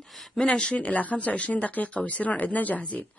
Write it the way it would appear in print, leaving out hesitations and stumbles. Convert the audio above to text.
من 20 إلى 25 دقيقة ويصيرون عندنا جاهزين.